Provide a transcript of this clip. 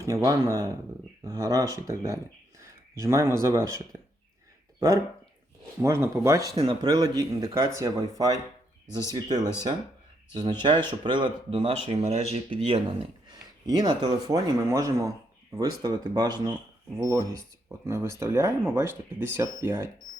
Ванна, гараж і так далі. Нажимаємо "Завершити". Тепер можна побачити, на приладі індикація Wi-Fi засвітилася. Це означає, що прилад до нашої мережі під'єднаний. І на телефоні ми можемо виставити бажану вологість. От ми виставляємо, бачите, 55.